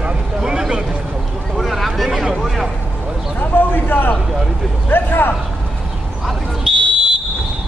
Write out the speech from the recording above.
გოლი გადის. გორია რამდენია გორია? გამოვიდა! ბექა!